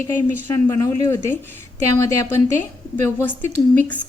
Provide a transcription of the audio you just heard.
काही मिश्रण बनवले होते त्यामध्ये आपण ते व्यवस्थित मिक्स.